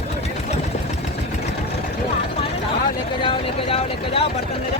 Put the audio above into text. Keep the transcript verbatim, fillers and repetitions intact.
जाओ, लेके जाओ, लेके जाओ, लेके जाओ, बर्तन ले जाओ।